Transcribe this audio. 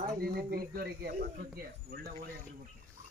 ಬೀಜದವರಿಗೆ ಪಕ್ಕಕ್ಕೆ ಒಳ್ಳೆ ಓರಿ ಆಗಿರ್ಬೇಕು.